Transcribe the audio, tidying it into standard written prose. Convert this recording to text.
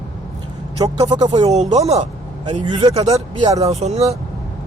Çok kafa kafaya oldu ama hani 100'e kadar bir yerden sonra.